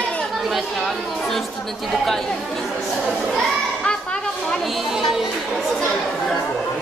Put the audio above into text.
Meu nome é Thales, sou estudante do CAIC. Apaga, apaga. E.